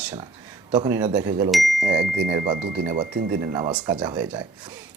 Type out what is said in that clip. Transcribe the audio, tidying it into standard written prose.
না, তখন এরা দেখা গেল একদিনের বা দুদিনের বা তিন দিনের নামাজ কাজা হয়ে যায়।